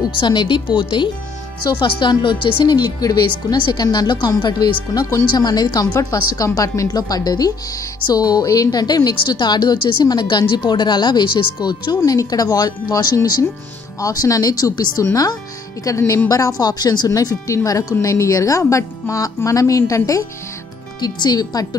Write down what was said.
Hooks అనేటివి పోతాయి. So first దాంట్లో వచ్చేసి నేను లిక్విడ్ వేసుకున్నా, సెకండ్ దాంట్లో కంఫర్ట్ వేసుకున్నా. కొంచెం అనేది కంఫర్ట్ ఫస్ట్ కంపార్ట్మెంట్లో పడ్డది. సో ఏంటంటే నెక్స్ట్ థర్డ్ వచ్చేసి మన గంజి పౌడర్ అలా వేసేసుకోవచ్చు. నేను ఇక్కడ washing machine option అనేది చూపిస్తున్నా. ఇక్కడ number of options ఉన్నాయి, 15 వరకు ఉన్నాయి నియర్గా. బట్ మనం ఏంటంటే కిడ్స్ పట్టు.